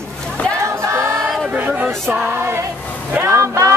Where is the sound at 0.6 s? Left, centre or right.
Right.